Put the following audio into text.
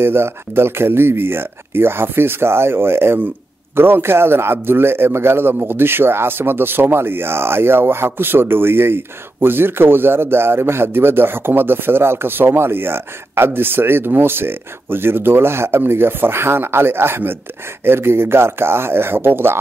Dalka Libiya iyo xafiiska IOM. Garoonka Aadan Cabdulle ee magaalada Muqdisho ee caasimada Soomaaliya ayaa waxaa kusoo dhoweeyey wasiirka wasaaradda arrimaha dibadda xukuumadda federaalka Soomaaliya, Cabdi Saciid Muuse, wasiir dowlaha amniga Farxaan Cali Axmed, ergeyga gaarka ah ee xuquuqda.